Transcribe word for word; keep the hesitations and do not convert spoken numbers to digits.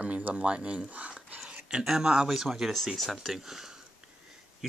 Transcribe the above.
I mean some lightning. And Emma, I always want you to see something. You